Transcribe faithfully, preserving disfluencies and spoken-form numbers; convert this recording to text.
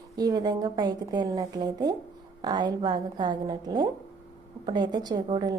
ఈ విధంగా పైకి తేలినట్లయితే ఆయిల్ బాగా కాగినట్లే. ఇప్పుడైతే చేకోడీలు.